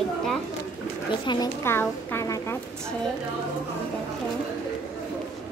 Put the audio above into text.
একটা এখানে কাউ কানা কাচ্ছে দেখেন।